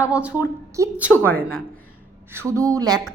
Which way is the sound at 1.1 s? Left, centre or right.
Centre.